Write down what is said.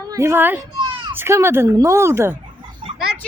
Ne var? Çıkamadın mı? Ne oldu? Ben.